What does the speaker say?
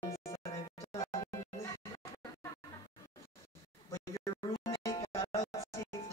that I've done. But your roommate got out safely.